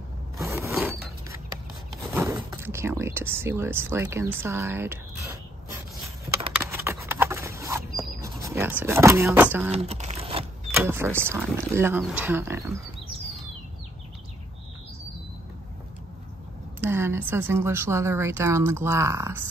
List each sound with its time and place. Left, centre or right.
0.4 s mechanisms: centre
2.1 s speech: centre
6.0 s a sound: centre
9.7 s crumpling: centre
10.7 s a woman's voice: centre
16.8 s a woman's voice: centre